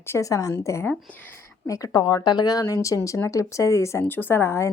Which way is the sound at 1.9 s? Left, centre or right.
Left.